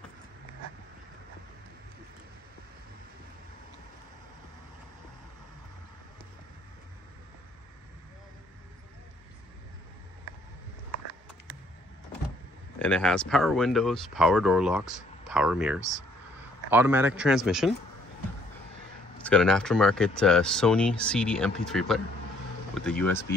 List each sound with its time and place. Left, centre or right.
10.9 s a sound: left
12.7 s speech: centre
19.2 s speech: centre